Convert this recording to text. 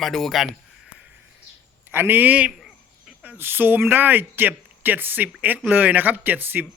มาดูกัน อันนี้ ซูมได้70x เลยนะครับ70